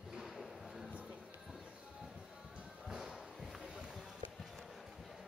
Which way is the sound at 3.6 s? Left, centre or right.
Centre.